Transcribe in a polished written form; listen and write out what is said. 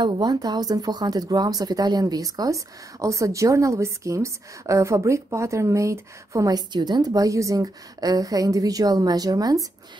1400 grams of Italian viscose, also journal with schemes, fabric pattern made for my student by using her individual measurements.